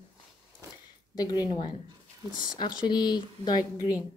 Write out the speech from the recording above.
The green one. It's actually dark green.